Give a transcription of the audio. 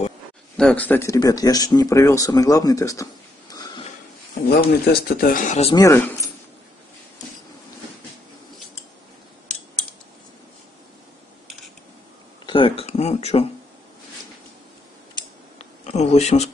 Да, кстати, ребят, я ж не провел самый главный тест. Главный тест — это размеры. Так, ну чё? 8,5.